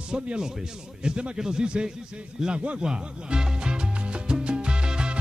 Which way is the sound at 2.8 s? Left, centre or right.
Right.